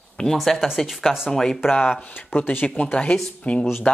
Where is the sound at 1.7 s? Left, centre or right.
Left.